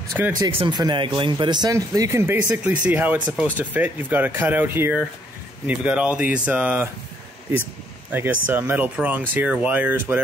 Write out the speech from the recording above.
It's going to take some finagling, but essentially you can basically see how it's supposed to fit. You've got a cutout here, and you've got all these I guess, metal prongs here, wires, whatever.